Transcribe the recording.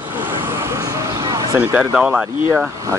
Cemitério da Olaria.